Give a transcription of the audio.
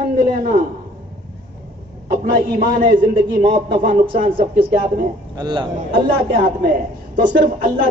लेना। अपना ईमान है, जिंदगी, मौत, नफा, नुकसान सब किसके हाथ में है? अल्लाह। अल्लाह के हाथ में है। तो सिर्फ अल्लाह।